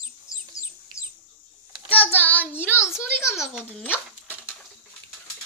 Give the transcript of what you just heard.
짜잔! 이런 소리가 나거든요?